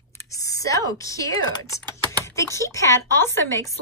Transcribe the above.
So cute. The keypad also makes